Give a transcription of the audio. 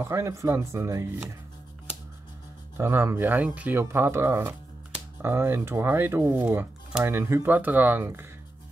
Noch eine Pflanzenenergie. Dann haben wir ein Kleopatra, ein Tohaido, einen Hypertrank.